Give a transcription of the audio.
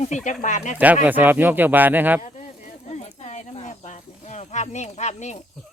สี่จักบาทเนี่ย จับกระสอบยกเจ้าบาทนะครับ ภาพนิ่งภาพนิ่ง.